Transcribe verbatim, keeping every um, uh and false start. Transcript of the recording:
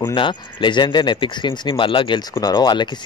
ఉన్న legendary and epic స్కిన్స్ని మళ్ళీ గెలుచుకున్నారో వాళ్ళకి.